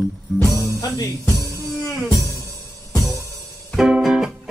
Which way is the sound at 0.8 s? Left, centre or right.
Left.